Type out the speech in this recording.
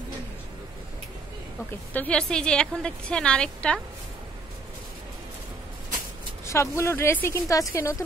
ওকে, তো ভিউয়ার্স এই যে এখন দেখছেন আরেকটা, সবগুলো ড্রেসই কিন্তু আজকে নতুন।